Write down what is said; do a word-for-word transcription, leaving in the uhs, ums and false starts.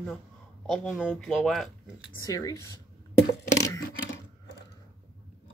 All in All Blowout series.